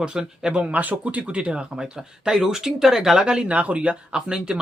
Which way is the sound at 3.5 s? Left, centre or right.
Right.